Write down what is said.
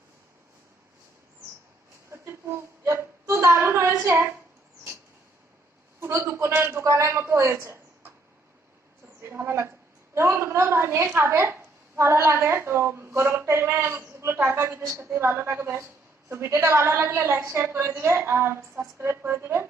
সত্যি খুব এত দারুণ হয়েছে, পুরো দোকানের মতো হয়েছে, সত্যি ভালো লাগছে। যেমন তোমরা বানিয়ে খাবে, ভালো লাগে। তো গরমের টাইমে এগুলো ঠান্ডা জিনিস খেতে ভালো লাগে বেশ। তো ভিডিওটা ভালো লাগলে লাইক শেয়ার করে দিবে আর সাবস্ক্রাইব করে দিবে।